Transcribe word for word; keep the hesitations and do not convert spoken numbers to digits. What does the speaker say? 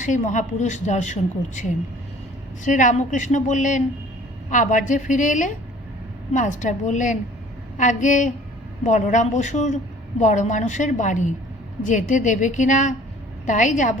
সেই মহাপুরুষ দর্শন করছেন। শ্রীরামকৃষ্ণ বললেন, আবার যে ফিরে এলে? মাস্টার বললেন, আগে বলরাম বসুর বড় মানুষের বাড়ি, যেতে দেবে কি না তাই যাব।